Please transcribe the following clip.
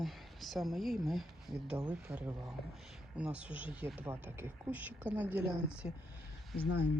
Саме їй ми віддали перевагу. У нас вже є два таких кущика на ділянці. Знаємо,